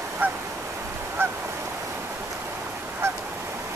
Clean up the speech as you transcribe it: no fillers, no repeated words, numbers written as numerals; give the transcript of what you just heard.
(no speech)